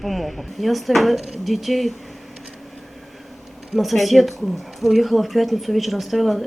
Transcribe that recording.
Допомогу. Я оставила детей на соседку, уехала в пятницу вечером, оставила.